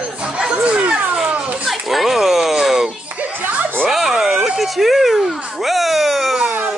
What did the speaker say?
Whoa. Whoa, look at you. Whoa.